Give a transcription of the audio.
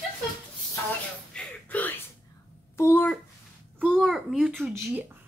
Guys, full art Mewtwo G.